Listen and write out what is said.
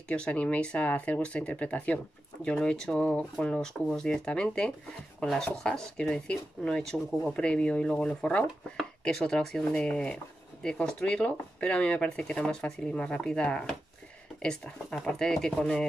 Que os animéis a hacer vuestra interpretación. Yo lo he hecho con los cubos directamente, con las hojas, quiero decir, no he hecho un cubo previo y luego lo he forrado, que es otra opción de construirlo, pero a mí me parece que era más fácil y más rápida esta. Aparte de que con